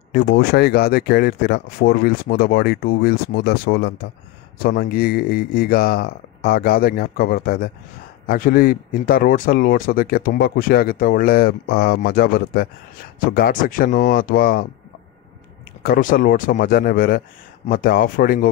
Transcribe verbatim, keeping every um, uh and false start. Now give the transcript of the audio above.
ನೀವು ಬಹುಶಃ ಈ ಗಾದೆ ಕೇಳಿರ್ತೀರ, four wheels move the body, two wheels move the soul ಅಂತ. ಸೊ ನಂಗೆ ಈಗ ಈಗ ಆ ಗಾದೆ ಜ್ಞಾಪಕ ಬರ್ತಾ ಇದೆ. ಆ್ಯಕ್ಚುಲಿ ಇಂಥ ರೋಡ್ಸಲ್ಲಿ ಓಡಿಸೋದಕ್ಕೆ ತುಂಬ ಖುಷಿ ಆಗುತ್ತೆ, ಒಳ್ಳೆ ಆ, ಮಜಾ ಬರುತ್ತೆ. ಸೊ ಘಾಟ್ ಸೆಕ್ಷನ್ನು ಅಥವಾ ಕರ್ವ್ಸಲ್ಲಿ ಓಡಿಸೋ ಮಜಾನೇ ಬೇರೆ. ಮತ್ತು ಆಫ್ ರೋಡಿಂಗ್.